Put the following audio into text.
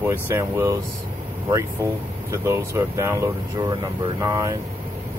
Boy Sam Wills, grateful to those who have downloaded Juror Number 9.